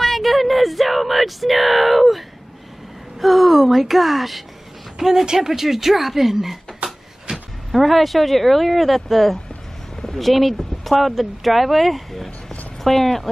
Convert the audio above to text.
My goodness, so much snow! Oh my gosh. And the temperature's dropping. Remember how I showed you earlier that the Jamie plowed the driveway? Yeah.